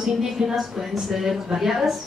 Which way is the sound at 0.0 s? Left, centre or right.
Centre.